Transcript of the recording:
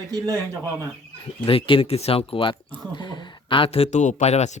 กินเลยของเจ้าของอ่ะ ได้กิน กินสองกวด อ้าว ถือตู้ไปแล้วว่าสิ